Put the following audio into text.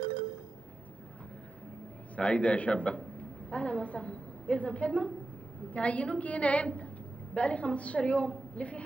سعيدة يا شابة. أهلا وسهلا، يلزم خدمة؟ انت عينوكي هنا إمتى؟ بقالي 15 يوم. ليه في؟